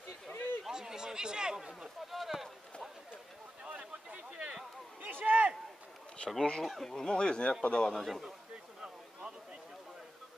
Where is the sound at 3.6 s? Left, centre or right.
Right.